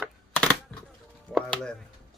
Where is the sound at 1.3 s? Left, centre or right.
Centre.